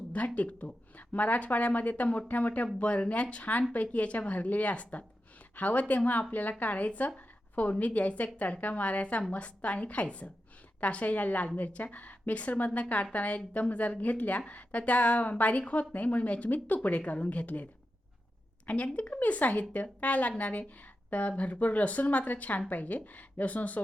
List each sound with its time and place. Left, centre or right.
0.3 s a woman's voice: left
18.9 s a woman's voice: left